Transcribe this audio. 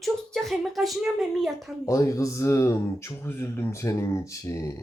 Çok sıcak, hem kaşınıyorum hem yatamıyorum. Ay kızım, çok üzüldüm senin için.